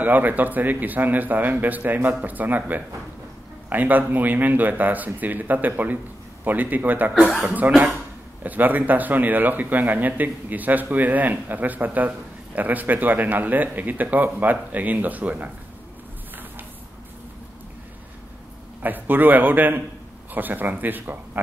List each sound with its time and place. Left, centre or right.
0.0 s a man's voice: right
18.8 s a man's voice: right